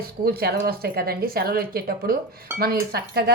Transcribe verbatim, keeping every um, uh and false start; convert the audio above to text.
School సెలవులు వస్తాయి కదండి, సెలవులు వచ్చేటప్పుడు మనం చక్కగా.